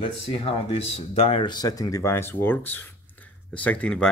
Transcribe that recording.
Let's see how this Dierre setting device works. The setting